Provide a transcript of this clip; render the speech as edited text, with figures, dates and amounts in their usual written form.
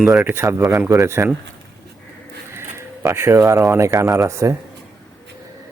সুন্দর একটি ছাদ বাগান করেছেন। পাশেও আরো অনেক আনার আছে।